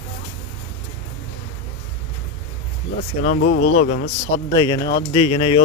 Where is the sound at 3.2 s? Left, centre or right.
Left.